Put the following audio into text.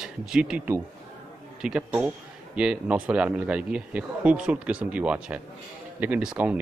GT2, ठीक है, pro, ये 900 रियाल में लगाई गई है। एक खूबसूरत किस्म की वॉच है, लेकिन डिस्काउंट।